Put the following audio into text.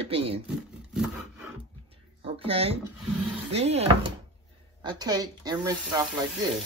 In. Okay, then I take and rinse it off like this.